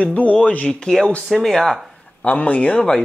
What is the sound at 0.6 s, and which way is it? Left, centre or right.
Speech, centre.